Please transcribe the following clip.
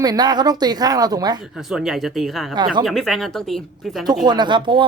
เห็นหน้าเขาต้องตีข้างเราถูกไหม ส่วนใหญ่จะตีข้างครับ อ่า อย่างพี่แฟรงค์อะต้องตีพี่แฟรงค์ ทุกคนนะครับ เพราะว่า